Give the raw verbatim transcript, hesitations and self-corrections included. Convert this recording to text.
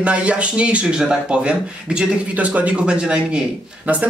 Najjaśniejszych, że tak powiem, gdzie tych fitoskładników będzie najmniej. Następna